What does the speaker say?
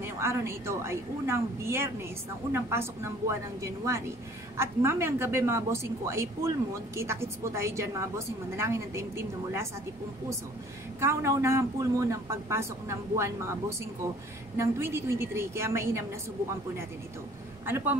Ngayong araw na ito ay unang Biyernes ng unang pasok ng buwan ng January. At mamayang gabi, mga bossing ko, ay full moon. Kita-kits po tayo dyan, mga bossing, manalangin ng team-team na mula sa ating pong puso. Kauna-unahang full moon ng pagpasok ng buwan, mga bossing ko, ng 2023. Kaya mainam na subukan po natin ito. Ano po ang